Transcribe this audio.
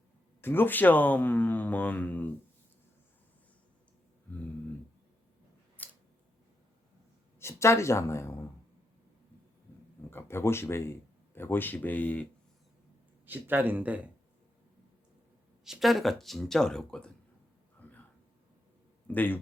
등급시험은 10짜리잖아요. 그러니까 150A, 150A 10짜리인데 10짜리가 진짜 어렵거든요. 근데